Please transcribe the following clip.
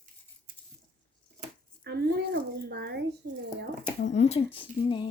앞머리가 너무 많으시네요. 엄청 기네.